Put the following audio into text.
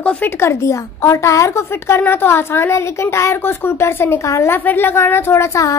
को फिट कर दिया। और टायर को फिट करना तो आसान है, लेकिन टायर को स्कूटर से निकालना फिर लगाना थोड़ा सा।